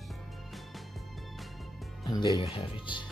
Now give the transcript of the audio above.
And there you have it.